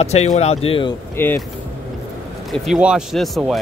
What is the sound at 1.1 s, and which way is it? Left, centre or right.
Speech, centre.